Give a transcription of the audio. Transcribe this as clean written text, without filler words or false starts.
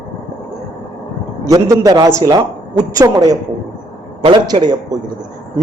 எந்தெந்த ராசிலாம் உச்சமடைய போகுது, வளர்ச்சி அடைய போகிறது.